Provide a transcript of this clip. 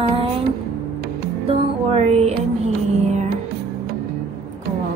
Don't worry, I'm here.